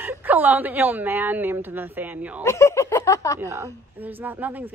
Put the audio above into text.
Colonial man named Nathaniel. Yeah. There's nothing's